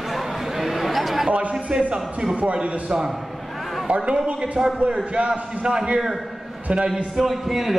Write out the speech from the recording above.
Oh, I should say something too before I do this song. Our normal guitar player, Josh, he's not here tonight. He's still in Canada.